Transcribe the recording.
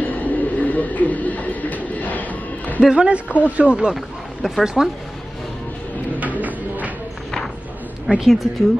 This one is cool too. Look, the first one. I can't see too.